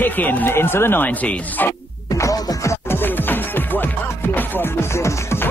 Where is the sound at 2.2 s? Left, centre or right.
Left.